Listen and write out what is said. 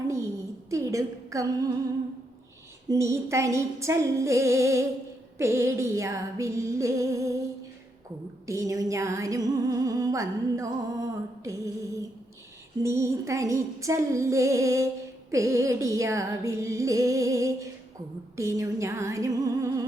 തിടുക്കം. നീ തനിച്ചല്ലേ പേടിയാവില്ലേ, കൂട്ടിനു ഞാനും വന്നോട്ടെ. നീ തനിച്ചല്ലേ പേടിയാവില്ലേ, കൂട്ടിനു ഞാനും.